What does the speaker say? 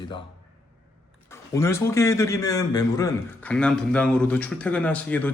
오늘 소개해드리는 매물은 강남 분당으로도 출퇴근하시기도